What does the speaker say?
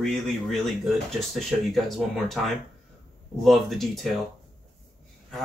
Really, really good, just to show you guys one more time. Love the detail.